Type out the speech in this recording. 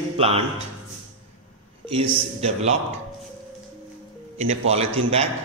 Plant is developed in a polythene bag.